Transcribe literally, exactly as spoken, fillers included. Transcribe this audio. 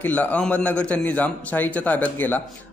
किल्ला अहमदनगरच्या निजाम शाहीच्या ताब्यात गेला.